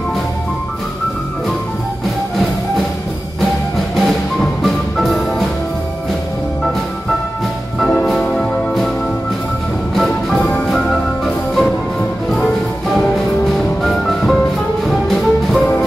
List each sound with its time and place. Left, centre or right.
3.9 s music: centre
7.8 s music: centre
9.9 s music: centre
13.6 s music: centre